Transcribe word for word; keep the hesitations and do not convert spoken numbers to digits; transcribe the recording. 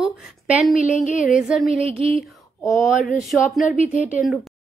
Pen मिलेंगे, eraser मिलेगी और शॉर्पनर भी थे टेन रुपीज़।